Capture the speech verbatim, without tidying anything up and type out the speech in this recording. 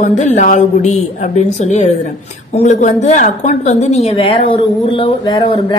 வந்து லால்குடி அப்படின்னு சொல்லி எழுதுறேன். உங்களுக்கு வந்து அக்கௌண்ட் வந்து நீங்க வேற ஒரு ஊர்ல வேற ஒரு.